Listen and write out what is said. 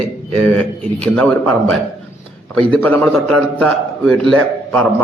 ഇരിക്കുന്ന ഒരു പറമ്പായിരുന്നു. അപ്പോൾ ഇതിപ്പോൾ നമ്മൾ തൊട്ടടുത്ത വീട്ടിലെ പറമ്പാണ്.